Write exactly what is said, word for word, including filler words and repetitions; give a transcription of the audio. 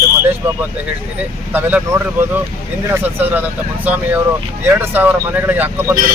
ಮಲ್ಲೇಶ್ ಬಾಬು ಅಂತ ಹೇಳ್ತೀನಿ. ತಾವೆಲ್ಲ ನೋಡಿರ್ಬೋದು, ಹಿಂದಿನ ಸಂಸದರಾದಂಥ ಮುನ್ಸ್ವಾಮಿಯವರು ಎರಡು ಸಾವಿರ ಮನೆಗಳಿಗೆ ಹಕ್ಕುಪತ್ರ.